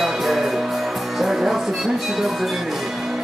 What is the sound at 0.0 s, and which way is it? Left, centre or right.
Music, centre.